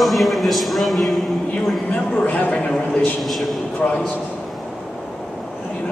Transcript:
Of you in this room, you remember having a relationship with Christ. You know,